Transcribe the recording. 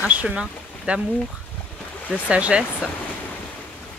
Un chemin d'amour, de sagesse.